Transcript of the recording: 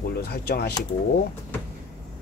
걸로 설정하시고.